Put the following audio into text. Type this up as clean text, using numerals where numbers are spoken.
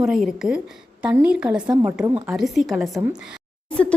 முறை இருக்குது. தண்ணீர் கலசம் மற்றும் அரிசி கலசம். கலசத்துக்கு.